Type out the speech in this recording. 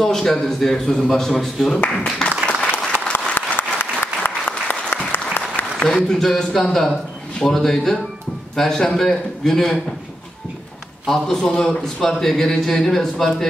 Hoş geldiniz diyerek sözümü başlamak istiyorum. Sayın Tuncay Özkan da oradaydı. Perşembe günü hafta sonu Isparta'ya geleceğini ve Isparta'ya